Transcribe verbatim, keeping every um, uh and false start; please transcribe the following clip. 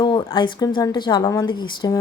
Ice creams అంటే చాలా మందికి ఇష్టమే.